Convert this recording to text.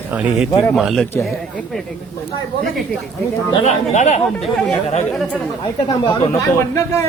आणि हे ते मालक जे आहे. नको.